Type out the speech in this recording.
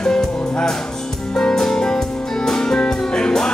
Courthouse. And